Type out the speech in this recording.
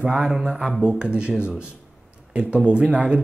Levaram-na à boca de Jesus. Ele tomou o vinagre,